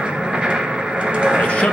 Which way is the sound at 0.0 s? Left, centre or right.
Centre.